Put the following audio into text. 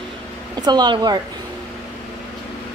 It's a lot of work.